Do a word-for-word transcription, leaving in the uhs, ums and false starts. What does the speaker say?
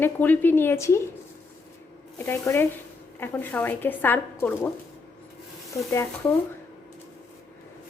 কুলপি নিয়েছি, এটাই করে এখন সবাইকে সার্ভ করব। তো দেখো।